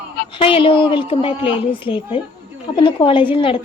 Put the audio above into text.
Hi hello, welcome back Lailu's life. അപ്പോൾ ഇന്ന് കോളേജിൽ നടക്കുന്ന